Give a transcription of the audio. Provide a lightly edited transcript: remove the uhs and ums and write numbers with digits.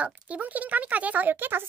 리본 키링 까미까지 해서 이렇게 다섯.